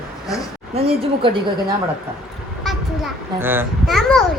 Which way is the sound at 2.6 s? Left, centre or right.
Centre.